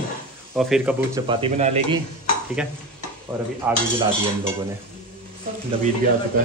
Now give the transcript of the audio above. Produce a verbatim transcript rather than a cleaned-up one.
और फिर कबूतर चपाती बना लेगी, ठीक है। और अभी आग भी जला दी हम लोगों ने। नवीद भी आ चुका है।